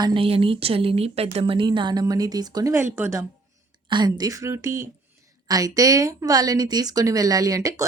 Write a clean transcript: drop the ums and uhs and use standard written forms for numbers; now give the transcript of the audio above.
అన్నయ్యని, చెల్లిని, పెద్దమ్మని, నానమ్మని తీసుకొని వెళ్ళిపోదాం అంది ఫ్రూటీ. అయితే వాళ్ళని తీసుకొని వెళ్ళాలి అంటే.